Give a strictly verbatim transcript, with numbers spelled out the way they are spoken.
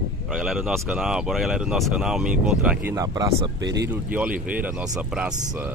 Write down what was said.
Bora galera do nosso canal, bora galera do nosso canal, me encontrar aqui na Praça Pereiro de Oliveira, nossa praça.